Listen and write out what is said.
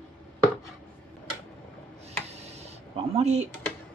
あまり。